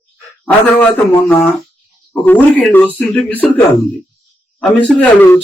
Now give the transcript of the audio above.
ఆ తర్వాత మొన్న ఒక ఊరికి వెళ్ళి వస్తుంటే మిస్డ్ కాల్ ఉంది. ఆ మిస్డ్ కాల్.